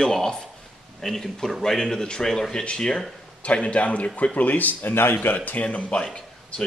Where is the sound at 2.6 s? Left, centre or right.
Left.